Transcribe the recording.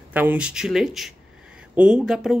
Tá? Um estilete, ou dá para